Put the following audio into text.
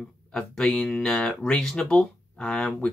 have been reasonable. We